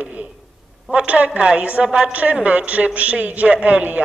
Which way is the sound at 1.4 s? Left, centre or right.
Right.